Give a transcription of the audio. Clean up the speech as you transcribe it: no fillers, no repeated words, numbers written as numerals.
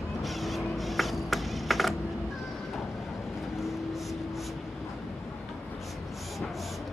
(no speech)